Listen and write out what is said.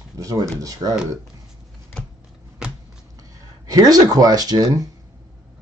There's no way to describe it. Here's a question.